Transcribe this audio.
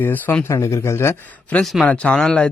Farms and agriculture. Friends, మన channel.